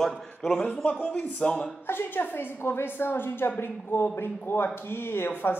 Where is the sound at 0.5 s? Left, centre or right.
Centre.